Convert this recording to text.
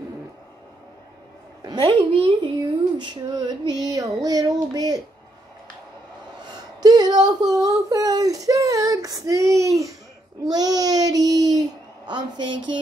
Maybe you should be a little bit sexy lady. I'm thinking.